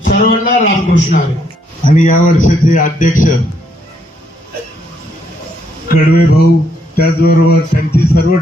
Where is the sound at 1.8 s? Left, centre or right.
Left.